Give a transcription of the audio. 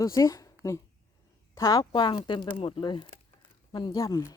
ดูสิ นี่ เท้ากวางเต็มไปหมดเลย มันย่ำ